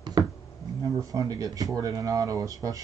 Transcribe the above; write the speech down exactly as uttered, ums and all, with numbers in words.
Never fun to get shorted an auto, especially.